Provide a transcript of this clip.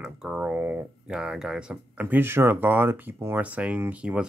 A girl. Yeah, guys, I'm pretty sure a lot of people are saying he was